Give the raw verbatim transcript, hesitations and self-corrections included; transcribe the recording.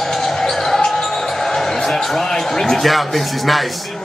There's that drive. Miguel thinks he's nice.